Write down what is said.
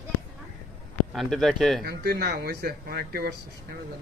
Aunty দেখে। তুই না হইছে অনেকটি পারছিস।